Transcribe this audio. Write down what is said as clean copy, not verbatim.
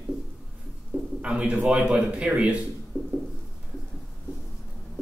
And we divide by the period.